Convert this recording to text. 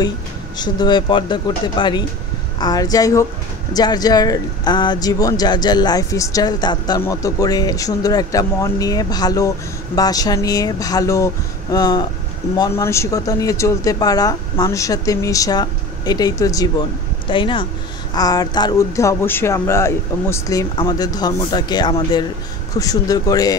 সুন্দরভাবে পর্দা করতে পারি। আর যাই হোক, যার যার জীবন, যার যার লাইফ স্টাইল, তার তার মতো করে সুন্দর একটা মন নিয়ে, ভালো বাসা নিয়ে, ভালো মন মানসিকতা নিয়ে চলতে পারা, মানুষের সাথে মেশা, এটাই তো জীবন, তাই না? আর তার ঊর্ধ্বে অবশ্যই আমরা মুসলিম, আমাদের ধর্মটাকে আমাদের খুব সুন্দর করে।